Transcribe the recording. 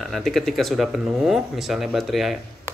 Nah, nanti ketika sudah penuh, misalnya baterai